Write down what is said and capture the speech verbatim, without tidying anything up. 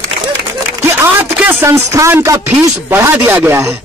कि आपके संस्थान का फीस बढ़ा दिया गया है।